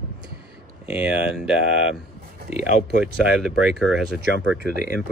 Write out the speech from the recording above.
And the output side of the breaker has a jumper to the input.